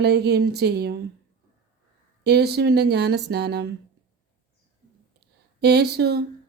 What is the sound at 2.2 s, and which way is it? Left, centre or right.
Speech, right.